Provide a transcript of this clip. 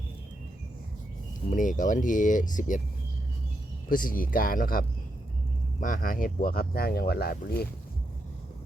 มื้อนี้กับวันที่ 11 พฤศจิกายนเนาะครับ มาหาเห็ดปัวครับทางจังหวัดราชบุรี